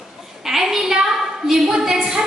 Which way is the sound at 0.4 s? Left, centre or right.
Centre.